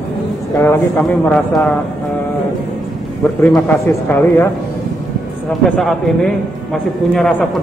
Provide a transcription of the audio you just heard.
Sekali lagi kami merasa berterima kasih sekali ya. Sampai saat ini masih punya rasa peduli.